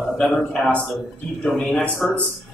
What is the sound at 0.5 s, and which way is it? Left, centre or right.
Speech, centre.